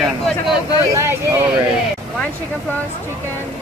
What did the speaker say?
Good, good, good. Like, yeah. Alright. One chicken floss, chicken.